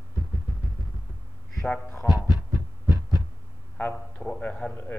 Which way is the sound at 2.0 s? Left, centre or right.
Left.